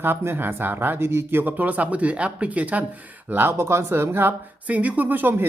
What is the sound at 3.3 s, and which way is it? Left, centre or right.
Speech, right.